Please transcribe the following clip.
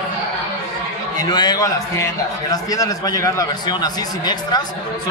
Y luego a las tiendas. Y a las tiendas les va a llegar la versión así, sin extras.